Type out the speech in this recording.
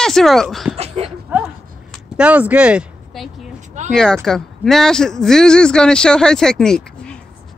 That's the rope. That was good. Thank you. You're welcome. Now Zuzu's going to show her technique.